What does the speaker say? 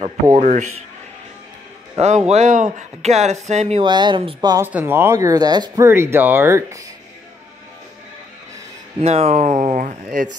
Or porters. Oh, well, I got a Samuel Adams Boston Lager. That's pretty dark. No, it's